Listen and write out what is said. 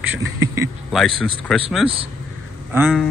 Licensed Christmas?